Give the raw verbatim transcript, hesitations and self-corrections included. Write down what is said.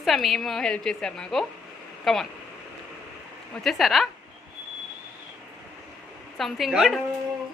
మేము హెల్ప్ చేశారు నాకు. కమాన్, వచ్చేసారా? Something good.